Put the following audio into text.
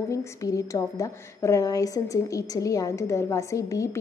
Spirit of the Renaissance in Italy, and there was a deep